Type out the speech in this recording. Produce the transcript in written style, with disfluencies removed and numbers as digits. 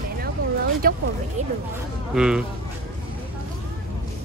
Mẹ nói con lớn chút mà vẽ được. Ừ.